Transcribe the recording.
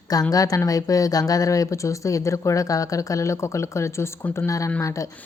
గంగా తన వైపు గంగాధర్ వైపు చూస్తూ ఇద్దరు కూడా ఒకరి కళ్ళలోకి ఒకరు చూసుకుంటున్నారనమాట.